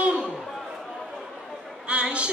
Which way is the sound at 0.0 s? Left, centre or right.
Centre.